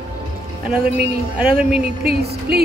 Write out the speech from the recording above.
Another mini, please, please.